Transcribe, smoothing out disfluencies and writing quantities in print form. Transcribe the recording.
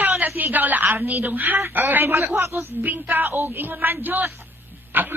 Na si Gaula Arnie dong ha. Kay Ah, wala. magkuha ko sa bingka og ingon man Diyos. Ako.